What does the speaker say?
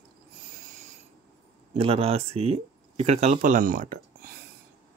ఇలా రాసి ఇక్కడ కలపాలన్నమాట.